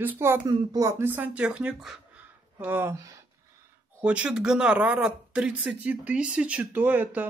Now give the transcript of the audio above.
Бесплатный, платный сантехник хочет гонорар от 30 тысяч, и то это.